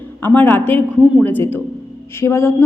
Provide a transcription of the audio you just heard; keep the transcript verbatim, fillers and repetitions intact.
আমার রাতের ঘুম উড়ে যেত। সেবা যত্ন।